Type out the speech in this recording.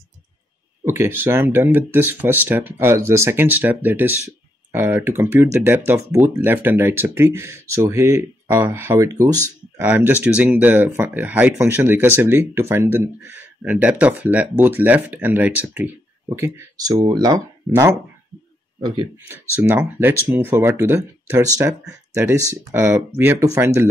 Okay, so I'm done with this first step. The second step, that is to compute the depth of both left and right subtree. So here how it goes. I'm just using the height function recursively to find the depth of both left and right subtree. Okay, so now let's move forward to the third step, that is we have to find the